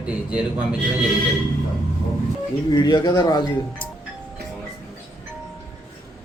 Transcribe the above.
జైలుకు పంపించడం జరుగుతుంది. నీకు వీడియో కదా రాజు.